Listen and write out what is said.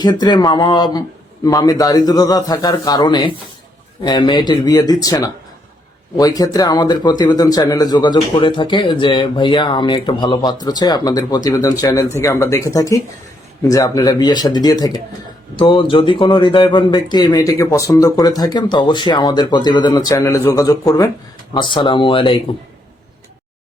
ক্ষেত্রে মামা মামি দারিদ্রতা থাকার কারণে মেয়েটির বিয়ে দিচ্ছে না। ওই ক্ষেত্রে আমাদের প্রতিবেদন চ্যানেলে যোগাযোগ করে থাকে যে ভাইয়া, আমি একটা ভালো পাত্র চাই, আপনাদের প্রতিবেদন চ্যানেল থেকে আমরা দেখে থাকি যে আপনারা বিয়ে শাদী দিয়ে থাকেন। তো যদি কোনো হৃদয়বান ব্যক্তি এই মেয়েটিকে পছন্দ করে থাকেন, তো অবশ্যই আমাদের প্রতিবেদন চ্যানেলে যোগাযোগ করবেন। আসসালামু আলাইকুম।